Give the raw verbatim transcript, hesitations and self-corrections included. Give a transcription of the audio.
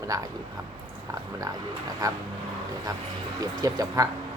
มดาอยู่ครับขาวธรรมดาอยู่นะครับนี่ครับเปรียบเทียบจากพระ